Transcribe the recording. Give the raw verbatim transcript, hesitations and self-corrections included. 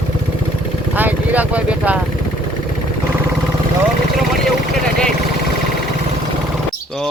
આ ચિરાગભાઈ બેઠા. તો મિત્રો, મળીએ ઉપલેટા જઈ. તો.